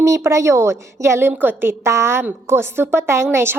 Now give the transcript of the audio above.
มีประโยชน์ อย่าลืมกดติดตาม กด Super Thanks ในช่อง